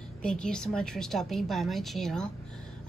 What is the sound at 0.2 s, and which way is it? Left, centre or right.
A woman's voice, centre.